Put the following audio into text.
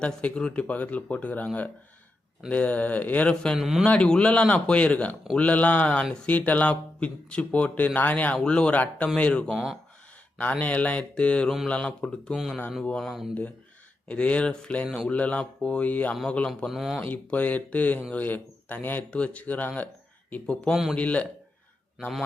தான் செக்யூரிட்டி பக்கத்தில் போட்டுக்கிறாங்க. அந்த ஏரோப்ளேன் முன்னாடி உள்ளெல்லாம் நான் போயிருக்கேன். உள்ளெல்லாம் அந்த சீட்டெல்லாம் பிச்சு போட்டு நானே உள்ளே ஒரு அட்டமே இருக்கும், நானே எல்லாம் எடுத்து ரூம்லலாம் போட்டு தூங்கின அனுபவம்லாம் உண்டு. இது ஏரோப்ளேன் உள்ளெல்லாம் போய் அமர்க்களம் பண்ணுவோம். இப்போ எடுத்து எங்கள் தனியாக எடுத்து வச்சுக்கிறாங்க. இப்போ போக முடியல நம்ம.